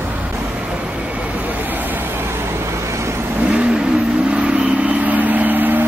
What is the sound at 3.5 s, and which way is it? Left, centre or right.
Vehicle, centre.